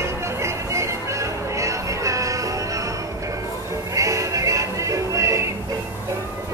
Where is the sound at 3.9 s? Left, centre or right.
Right.